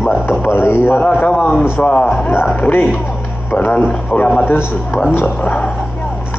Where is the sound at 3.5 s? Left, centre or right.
Left.